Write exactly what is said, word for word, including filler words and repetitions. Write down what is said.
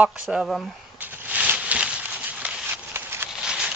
Box of them.